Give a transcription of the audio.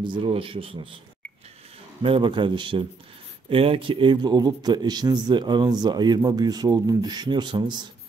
Bizlere ulaşıyorsunuz. Merhaba kardeşlerim. Eğer ki evli olup da eşinizle aranızda ayırma büyüsü olduğunu düşünüyorsanız,